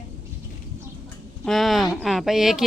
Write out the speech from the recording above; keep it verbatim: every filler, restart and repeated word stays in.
อ่าอ่าไปเอกิน.